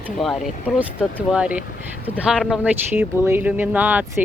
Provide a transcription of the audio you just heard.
Тварі, просто тварі. Тут гарно вночі були ілюмінації.